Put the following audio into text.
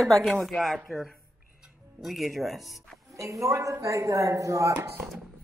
Back in with y'all after we get dressed. Ignore the fact that I dropped.